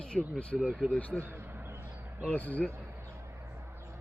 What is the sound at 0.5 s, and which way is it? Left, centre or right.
Speech, centre.